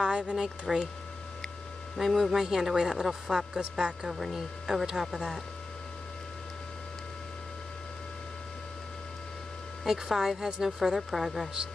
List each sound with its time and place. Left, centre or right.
0.0 s speech: right
0.7 s a woman's voice: centre
2.0 s a woman's voice: centre
4.1 s a woman's voice: centre
9.8 s a woman's voice: centre